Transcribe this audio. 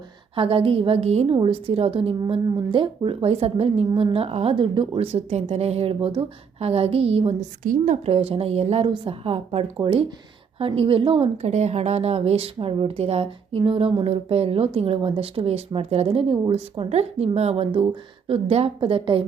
ಹಾಗಾಗಿ ಇವಾಗ ಏನು ಉಳಿಸ್ತೀರೋ ಅದು ನಿಮ್ಮನ್ನು ಮುಂದೆ ವಯಸ್ಸಾದ ಮೇಲೆ ನಿಮ್ಮನ್ನು ಆ ದುಡ್ಡು ಉಳಿಸುತ್ತೆ ಅಂತಲೇ ಹೇಳ್ಬೋದು. ಹಾಗಾಗಿ ಈ ಒಂದು ಸ್ಕೀಮ್ನ ಪ್ರಯೋಜನ ಎಲ್ಲರೂ ಸಹ ಪಡ್ಕೊಳ್ಳಿ. ನೀವೆಲ್ಲೋ ಒಂದು ಕಡೆ ಹಣನ ವೇಸ್ಟ್ ಮಾಡಿಬಿಡ್ತೀರಾ, 200-300 ರೂಪಾಯಿ ಎಲ್ಲೋ ತಿಂಗಳಿಗೆ ಒಂದಷ್ಟು ವೇಸ್ಟ್ ಮಾಡ್ತೀರಾ. ಅದನ್ನೇ ನೀವು ಉಳಿಸ್ಕೊಂಡ್ರೆ ನಿಮ್ಮ ಒಂದು ವೃದ್ಧಾಪ್ಯದ ಟೈಮ್.